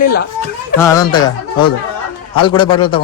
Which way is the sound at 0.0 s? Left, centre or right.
Left.